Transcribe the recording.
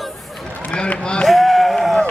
Mounted Posse.